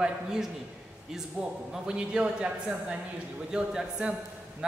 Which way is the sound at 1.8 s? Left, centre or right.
Centre.